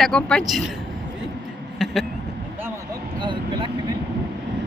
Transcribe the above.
Con Panchito. Sí. Andamos a dos, al pelaje.